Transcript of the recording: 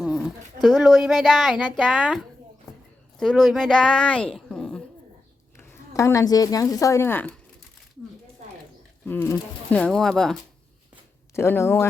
ถือลุยไม่ได้นะจ๊ะ ถือลุยไม่ได้ ทั้งนั้นเสียยังสิซอยเนื้อ เนื้องัวบ่ ถือเอาเนื้องัว